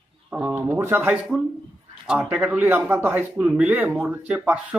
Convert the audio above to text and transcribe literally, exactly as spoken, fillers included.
মোহরচাঁদ high school আর টেকাটুলি Ramkanta high school মিলে মোট হচ্ছে পাঁচশো।